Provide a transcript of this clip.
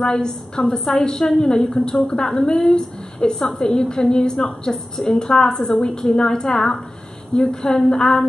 Raise conversation, you know, you can talk about the moves. It's something you can use not just in class as a weekly night out. You can